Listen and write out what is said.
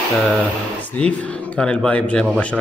Sleeve. كان ال pipe جاي مباشرة.